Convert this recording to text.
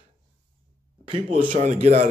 People is trying to get out.